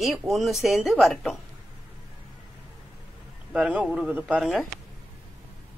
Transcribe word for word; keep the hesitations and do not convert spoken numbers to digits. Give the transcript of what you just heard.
ஒன்று சேர்ந்து வரட்டும். பாருங்க உருகுது பாருங்க.